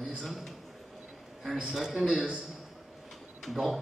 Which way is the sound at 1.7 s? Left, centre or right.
Centre.